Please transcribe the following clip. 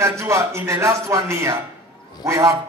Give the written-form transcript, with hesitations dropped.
Najua in the last one year we have